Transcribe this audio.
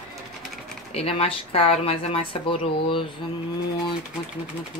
Ele é mais caro, mas é mais saboroso. Muito, muito, muito, muito,